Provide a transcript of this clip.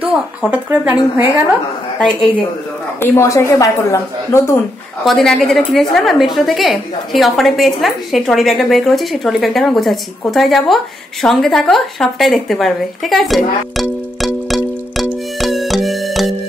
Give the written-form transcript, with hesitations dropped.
তো হঠাৎ করে প্ল্যানিং হয়ে গেল, তাই এই যে এই মশাইকে বার করলাম। নতুন কদিন আগে যেটা কিনেছিলাম না মেট্রো থেকে, সেই অফারে পেয়েছিলাম, সেই ট্রলি ব্যাগটা বের করেছি, সেই ট্রলি ব্যাগটা এখন গোছাচ্ছি। কোথায় যাব সঙ্গে থাকো, সবটাই দেখতে পারবে, ঠিক আছে?